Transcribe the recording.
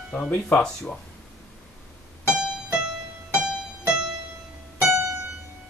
Então é bem fácil, ó.